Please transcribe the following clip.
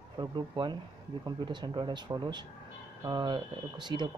For group 1, we compute the centroid as follows. See the